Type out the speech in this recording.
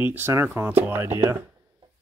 Neat center console idea.